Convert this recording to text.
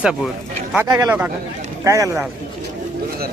सापूर हा काय गेला हो काका? काय गेला?